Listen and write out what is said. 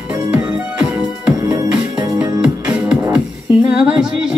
哪怕世事。